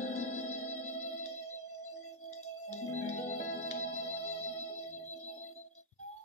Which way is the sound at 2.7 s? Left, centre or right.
Left.